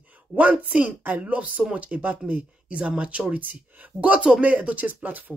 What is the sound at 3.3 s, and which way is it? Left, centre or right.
A woman's voice, right.